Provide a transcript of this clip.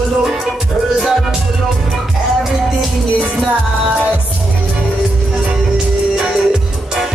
Up, girls are roll up, everything is nice.